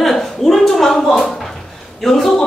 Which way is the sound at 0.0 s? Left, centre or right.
Centre.